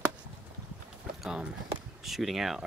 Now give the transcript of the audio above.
Shooting out.